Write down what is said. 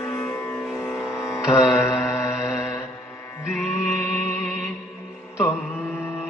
ത ദ ത്വം.